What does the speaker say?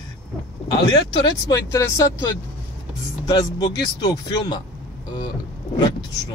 Ali eto, recimo, interesantno je da zbog istog filma, praktično.